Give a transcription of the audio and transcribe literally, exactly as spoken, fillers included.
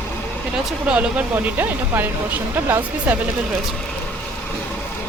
এটা হচ্ছে পুরো অল ওভার বডিটা, এটা পাড়ের পোর্শনটা। Blouse piece available রয়েছে।